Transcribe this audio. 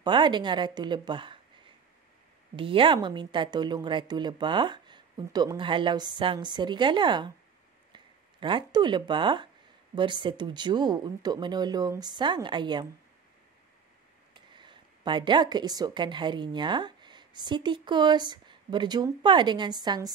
Dengan Ratu Lebah. Dia meminta tolong Ratu Lebah untuk menghalau sang serigala. Ratu Lebah bersetuju untuk menolong sang ayam. Pada keesokan harinya, si tikus berjumpa dengan sang